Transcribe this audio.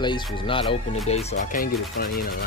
Place was not open today, so I can't get a front end alignment.